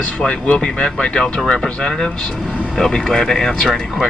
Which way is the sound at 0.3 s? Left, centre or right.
Left.